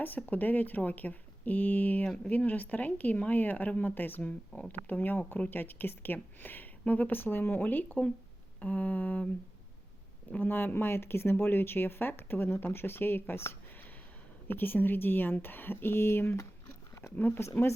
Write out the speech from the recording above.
Песику 9 років, і він вже старенький, має ревматизм, тобто в нього крутять кістки. Ми виписали йому олійку, вона має такий знеболюючий ефект, видно, там щось є, якийсь інгредієнт. І ми